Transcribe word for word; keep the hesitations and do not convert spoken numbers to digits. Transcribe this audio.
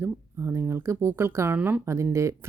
നിങ്ങൾക്ക് പൂക്കൾ കാണണം, അതിന്റെ.